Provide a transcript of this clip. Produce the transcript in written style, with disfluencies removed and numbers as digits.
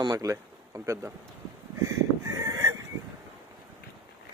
మాకులే పంపిద్దాం.